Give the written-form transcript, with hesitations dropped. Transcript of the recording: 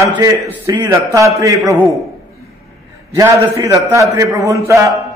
आमचे श्री दत्तात्रेय प्रभू, ज्या श्री दत्तात्रेय प्रभूंचा.